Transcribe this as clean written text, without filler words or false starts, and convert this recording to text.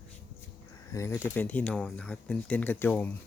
อันนี้ก็จะเป็นที่นอนนะครับ เป็นเต็นท์กระโจม